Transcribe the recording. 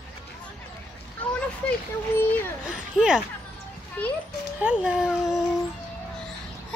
I want to feed the wheel. Here. Here. Hello.